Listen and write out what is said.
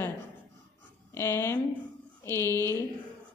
M A.